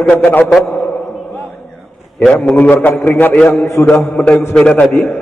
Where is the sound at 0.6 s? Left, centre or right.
Left.